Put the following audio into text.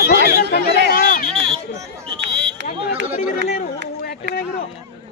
Active ಆಗಿರು.